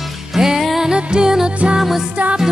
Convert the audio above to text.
And at dinner time we stopped.